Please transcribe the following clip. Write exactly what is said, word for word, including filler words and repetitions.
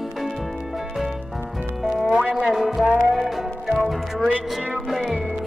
Women there don't treat you mean.